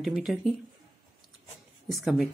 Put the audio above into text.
Centimetre की, इसका mid.